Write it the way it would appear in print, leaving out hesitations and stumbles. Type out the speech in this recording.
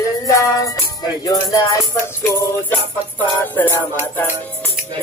Lang, ngayon ay Pasko, dapat pasalamatan.